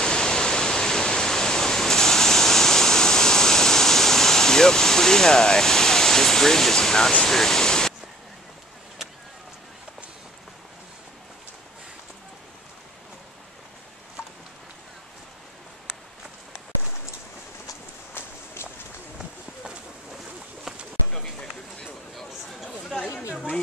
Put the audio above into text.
Yep, pretty high. This bridge is not sturdy.